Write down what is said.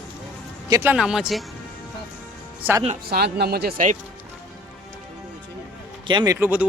કેટલા નામાં છે? સાત નામાં છે સાહેબ. કેમ એટલું બધું?